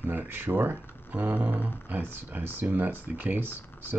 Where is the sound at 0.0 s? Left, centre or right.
Right.